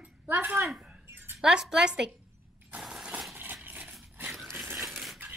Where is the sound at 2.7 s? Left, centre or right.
Centre.